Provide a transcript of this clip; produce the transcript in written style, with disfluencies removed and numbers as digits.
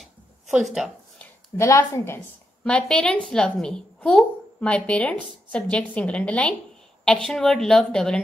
Full stop. The last sentence. My parents love me. Who? My parents, subject single underline, action word love double.